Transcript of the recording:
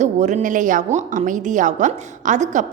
ஒரு நிலையாகும், அமைதியாகும். அதுக்கப்புறம்.